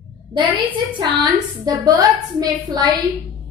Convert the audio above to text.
There is a chance the birds may fly.